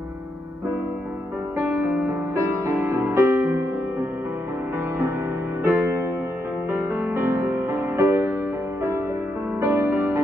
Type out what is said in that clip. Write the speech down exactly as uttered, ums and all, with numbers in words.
(no speech)